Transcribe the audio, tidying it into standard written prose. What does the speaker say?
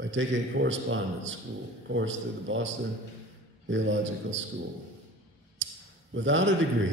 By taking a correspondence course through the Boston Theological School. Without a degree,